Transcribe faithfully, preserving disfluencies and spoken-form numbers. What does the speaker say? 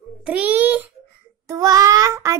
Три, два,